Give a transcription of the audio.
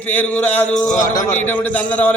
పేరు రాదు. అటువంటి ఇటువంటి దందరవాలు.